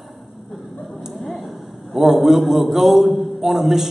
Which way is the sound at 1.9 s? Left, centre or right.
Centre.